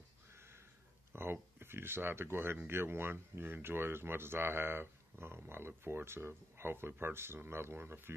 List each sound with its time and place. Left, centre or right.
1.1 s speech: right